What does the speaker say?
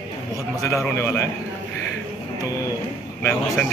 बहुत मज़ेदार होने वाला है। तो मैं हूँ संजय।